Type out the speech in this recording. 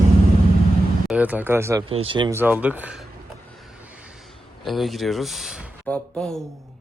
Evet arkadaşlar, paycheck'imizi aldık. Eve giriyoruz. Baba.